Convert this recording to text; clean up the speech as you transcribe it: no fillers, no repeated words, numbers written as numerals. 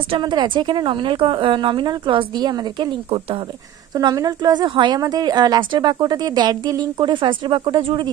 আমাদের আছে এখানে নমিনাল ক্লজ দিয়ে আমাদেরকে লিঙ্ক করতে হবে। তো নমিনাল ক্লজে হয় আমাদের লাস্টের বাক্যটা দিয়ে দ্যাট দিয়ে লিঙ্ক করে ফার্স্টের বাক্যটা জুড়ে দিতে।